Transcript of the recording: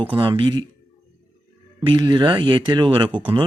Okunan 1 lira YTL olarak okunur.